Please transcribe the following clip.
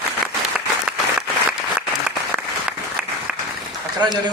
11 जानेवारी.